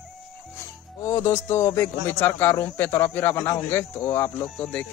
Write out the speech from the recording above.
ओ दोस्तों, अभी मिक्सचर का रूम पे थोड़ा फिर बना होंगे, तो आप लोग तो देख।